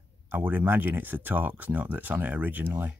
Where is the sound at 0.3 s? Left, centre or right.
Right.